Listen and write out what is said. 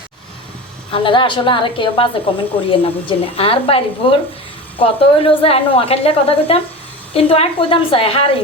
আপনারা আসলে আর কেউ বাজে কমেন্ট করিয়ে না, বুঝছেন? আর বাড়িপুর কত হইলো যে নোয়াখালীর কথা কইতাম, কিন্তু আমি কইতাম চাই হারি।